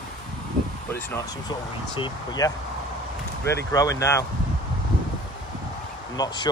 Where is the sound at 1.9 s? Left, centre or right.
Centre.